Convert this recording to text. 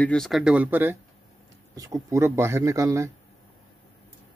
ये जो इसका डेवलपर है उसको पूरा बाहर निकालना है।